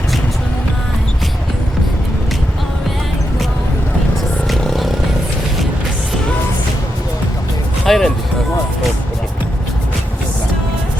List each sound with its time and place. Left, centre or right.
4.4 s vehicle: centre
7.9 s music: centre